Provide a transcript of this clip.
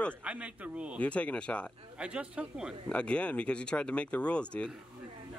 I make the rules. You're taking a shot. I just took one. Again, because you tried to make the rules, dude.